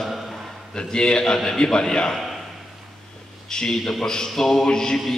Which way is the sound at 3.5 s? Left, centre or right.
Left.